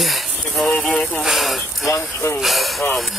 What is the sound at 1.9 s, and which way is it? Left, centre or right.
Speech, left.